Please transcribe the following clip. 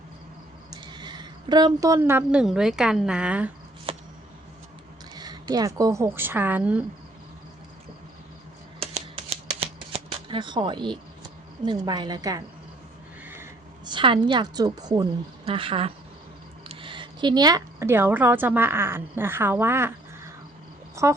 เริ่มต้นนับหนึ่งด้วยกันนะ อย่าโกหกฉัน ขออีก หนึ่งใบแล้วกัน ฉันอยากจูบคุณนะคะ ทีเนี้ยเดี๋ยวเราจะมาอ่านนะคะว่า ข้อ